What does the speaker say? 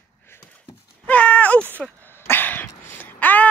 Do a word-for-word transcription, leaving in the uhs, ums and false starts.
Ah, uff. Ah.